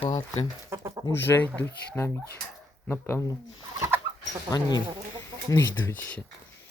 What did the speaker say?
Спати. Уже йдуть навіть, напевно. А ні, не йдуть ще.